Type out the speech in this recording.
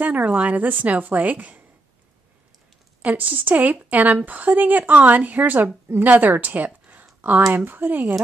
Center line of the snowflake. And it's just tape, and I'm putting it on. Here's another tip. I'm putting it